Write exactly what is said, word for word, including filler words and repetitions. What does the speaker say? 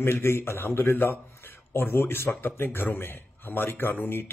मिल गई अल्हम्दुलिल्लाह, और वो इस वक्त अपने घरों में है। हमारी कानूनी।